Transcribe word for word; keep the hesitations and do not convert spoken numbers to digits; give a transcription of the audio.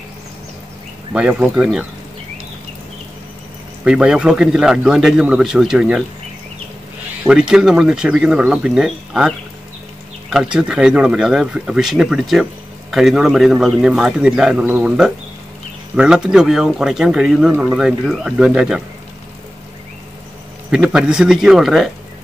Biofloc തന്നെയാണ്. അപ്പോൾ ഈ ബയോഫ്ലോക്കിന് ചില അഡ്വാൻറ്റേജ് നമ്മൾ പരിശോധിച്ച് കഴിഞ്ഞാൽ, ഒരിക്കൽ നമ്മൾ നിക്ഷേപിക്കുന്ന വെള്ളം പിന്നെ ആ കൾച്ചർ കഴിയുന്നോളം വരെ, അതായത് ഫിഷിനെ പിടിച്ച് കഴിയുന്നോളം വരെ നമ്മളത് പിന്നെ മാറ്റുന്നില്ല എന്നുള്ളത് കൊണ്ട് വെള്ളത്തിന്റെ ഉപയോഗം കുറയ്ക്കാൻ കഴിയുന്നു എന്നുള്ളത് അതിന്റെ ഒരു അഡ്വാൻറ്റേജാണ്. പിന്നെ പരിസ്ഥിതിക്ക് വളരെ